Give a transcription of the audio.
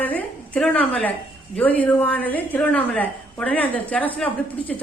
திருவண்ணாமலை, ஜோதி ரூபமானது திருவண்ணாமலை. உடனே அந்த திரசுல அப்படி பிடிச்சி.